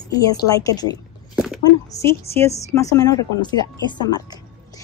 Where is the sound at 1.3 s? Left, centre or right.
Centre.